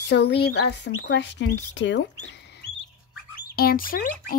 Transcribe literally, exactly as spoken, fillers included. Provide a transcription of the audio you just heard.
So leave us some questions to answer.